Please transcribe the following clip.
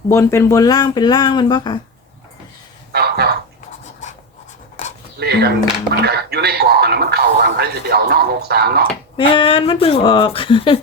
บนเป็นบนล่างเป็นล่างมันบ่ค่ะ ครับครับ เลขกันมันก็อยู่ในกรอบกันนะมันเข้ากันไผสิเดียวเนาะ63เนาะ แม่นมันเพิ่งออก